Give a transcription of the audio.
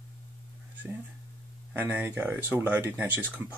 That's it. And there you go, it's all loaded now, it's just